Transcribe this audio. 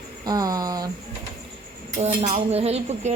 நான் அவங்க ஹெல்ப்பு.